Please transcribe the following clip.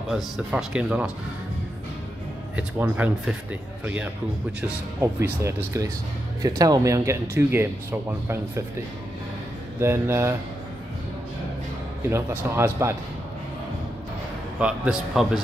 As the first game's on us. It's £1.50 for a game of pool, which is obviously a disgrace. If you're telling me I'm getting two games for £1.50, then you know, that's not as bad. But this pub is